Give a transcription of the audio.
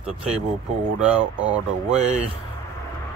The table pulled out all the way.